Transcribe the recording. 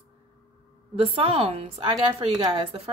The songs I got for you guys. The